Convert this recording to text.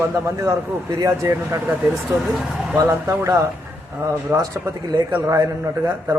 100 మంది వరకు ఫిర్యాదు చేయనున్నట్టుగా తెలుస్తోంది. వాళ్ళంతా కూడా రాష్ట్రపతికి లేఖలు రాయనున్నట్టుగా.